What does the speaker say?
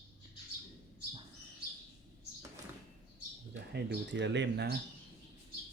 จะให้ดูทีละเล่มนะ